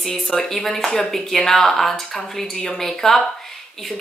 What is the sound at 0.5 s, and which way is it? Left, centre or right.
Speech, centre.